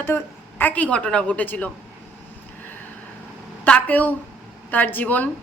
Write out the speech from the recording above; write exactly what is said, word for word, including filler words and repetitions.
একই ঘটনা ঘটেছিল, তাকেও তার জীবন।